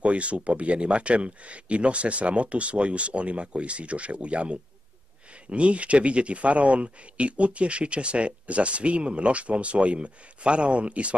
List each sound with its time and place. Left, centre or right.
0.0 s speech: right